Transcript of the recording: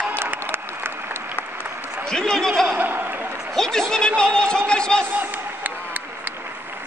ジュビロ磐田、本日のメンバーを紹介します。